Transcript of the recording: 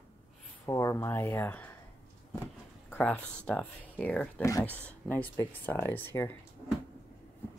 For my craft stuff here. They're nice, nice big size here.